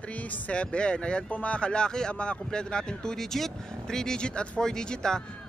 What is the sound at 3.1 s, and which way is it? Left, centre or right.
Speech, centre.